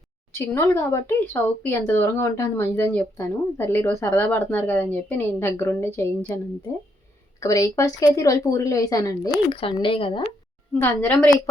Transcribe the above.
చిన్నోళ్ళు కాబట్టి స్టవ్కి ఎంత దూరంగా ఉంటే అంత మంచిదని చెప్తాను. సర్లే ఈరోజు సరదా పడుతున్నారు కదా అని చెప్పి నేను దగ్గరుండే చేయించాను అంతే. ఇంకా బ్రేక్ఫాస్ట్కి అయితే ఈరోజు పూరీలు వేసానండి. ఇంక సండే కదా, ఇంకా అందరం బ్రేక్ఫాస్ట్.